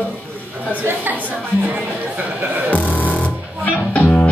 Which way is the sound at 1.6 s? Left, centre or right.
Right.